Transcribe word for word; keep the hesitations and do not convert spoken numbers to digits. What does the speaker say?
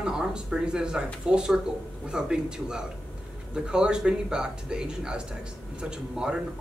On the arms brings the design full circle without being too loud. The colors bring you back to the ancient Aztecs in such a modern.